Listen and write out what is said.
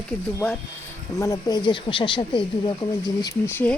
কি দুবার মানে পেঁয়াজের খোসার সাথে এই দু রকমের জিনিস মিশিয়ে।